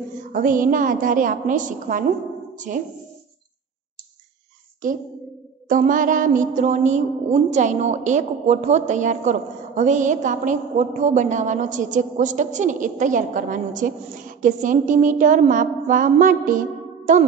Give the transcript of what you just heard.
હવે એના આધારે આપણે શીખવાનું છે કે તમારા મિત્રોની ઊંચાઈનો એક કોઠો તૈયાર કરો. હવે એક આપણે કોઠો બનાવવાનો છે, જે કોષ્ટક છે ને એ તૈયાર કરવાનું છે કે સેન્ટીમીટર માપવા માટે તમે.